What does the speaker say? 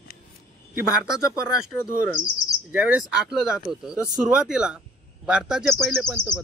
की भारताचं परराष्ट्र धोरण ज्यावेळेस आखलं जात होतं, तर सुरुवातीला भारताचे पहिले पंतप्रधान.